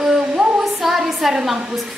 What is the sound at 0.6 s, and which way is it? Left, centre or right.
Speech, centre.